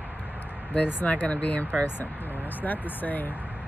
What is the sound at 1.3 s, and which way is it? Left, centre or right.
Speech, left.